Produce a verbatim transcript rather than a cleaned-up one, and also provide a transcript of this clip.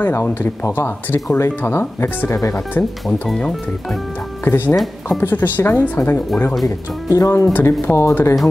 나온 dripper가 트리콜레이터나 넥스레벨 같은 원통형 dripper입니다. 그 대신에 커피 추출 시간이 상당히 오래 걸리겠죠. 이런 dripper들의 형